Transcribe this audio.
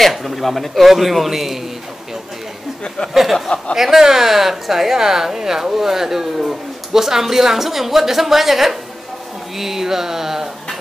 Ya? Belum 5 menit. Oh, belum 5 menit. Oke. Enak, sayang. Enggak, waduh. Bos Amri langsung yang buat biasa banyak kan? Gila.